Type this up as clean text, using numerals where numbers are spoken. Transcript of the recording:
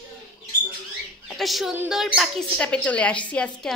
একটা সুন্দর পাখি সেটআপে চলে আসছি আজকে।